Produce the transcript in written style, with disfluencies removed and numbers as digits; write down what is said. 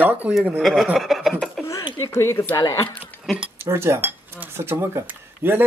两口一个能吗？一口一个咱来。二姐，是这么个，原来。